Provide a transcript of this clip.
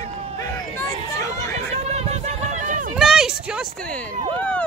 Nice, Justin! Woo!